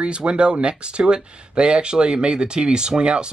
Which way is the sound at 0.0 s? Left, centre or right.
Right.